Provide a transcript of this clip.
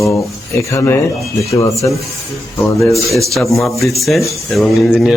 তো এখানে দেখতে পাচ্ছেন আমাদের স্টাফ মাপ দিচ্ছে এবং ইঞ্জিনিয়ার।